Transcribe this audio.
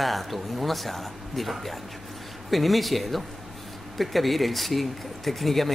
In una sala di doppiaggio. Quindi mi siedo per capire il sync tecnicamente.